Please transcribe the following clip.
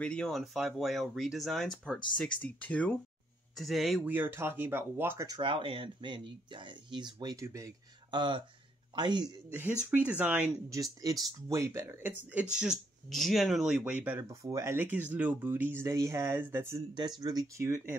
Video on 5YL Redesigns, part 62. Today we are talking about Wakatrout, and man, he's way too big. His redesign just, it's way better. It's just generally way better before. I like his little booties that he has. That's really cute.